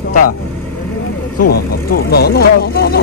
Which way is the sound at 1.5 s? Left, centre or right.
Left.